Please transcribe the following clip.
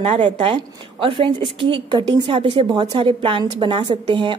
रहता है। और फ्रेंड्स, इसकी कटिंग से आप इसे बहुत सारे प्लांट्स बना सकते हैं।